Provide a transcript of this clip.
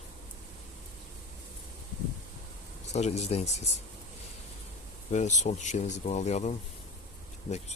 Sadece izleyin siz. Ve son şeyimizi bağlayalım. Bitmek üzere.